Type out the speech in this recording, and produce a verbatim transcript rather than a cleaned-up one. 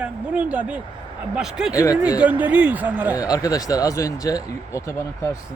Bunun da bir başka türlü Evet, e, gönderiyor insanlara. Ee, arkadaşlar az önce otobanın karşısında.